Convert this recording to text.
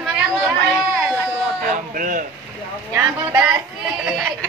Nyambel. Nyambel.